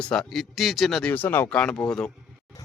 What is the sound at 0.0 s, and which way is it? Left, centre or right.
A man's voice, centre.